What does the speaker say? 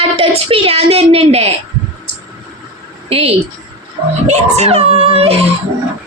Touch പിരാന്ത് തരുന്നുണ്ടേ. ഏയ്.